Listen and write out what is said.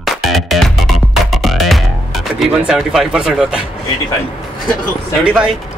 तकरीबन 75% होता है। 85। 75।